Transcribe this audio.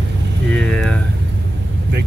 Yeah. Big.